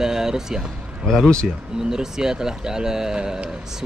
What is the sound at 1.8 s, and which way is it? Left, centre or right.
Speech, centre.